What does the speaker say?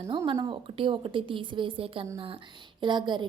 మనం ఒకటి ఒకటి తీసివేసే కన్నా ఇలా గరిటె.